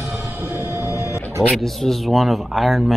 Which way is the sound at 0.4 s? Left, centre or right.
Right.